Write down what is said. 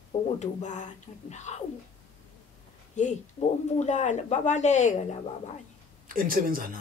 Ukuthi ubani? Hawu, hey, bombulala, babaleka laba abanye. Enisebenza nabo.